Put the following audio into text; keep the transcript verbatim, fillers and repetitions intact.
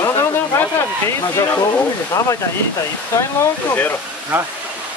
Não, não, não, vai, Flávio, que isso? Mas eu tô. Não, mas daí, daí sai louco. Zero. Ah.